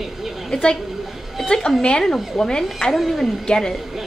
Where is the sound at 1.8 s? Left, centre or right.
Left.